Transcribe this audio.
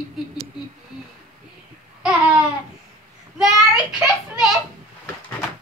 Merry Christmas!